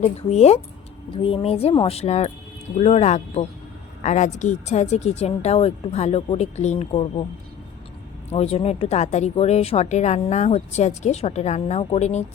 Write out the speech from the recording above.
ধুয়ে ধুয়ে মেজে মশলাগুলো রাখবো। আর আজকে ইচ্ছা আছে কিচেনটাও একটু ভালো করে ক্লিন করব। ওই জন্য একটু তাড়াতাড়ি করে শর্টে রান্না হচ্ছে আজকে, শর্টে রান্নাও করে নিচ্ছি।